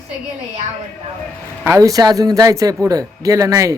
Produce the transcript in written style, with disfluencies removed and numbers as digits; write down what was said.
गेलंय, आवडतं आवडतं. आयुष्य अजून जायचंय पुढं, गेलं नाही.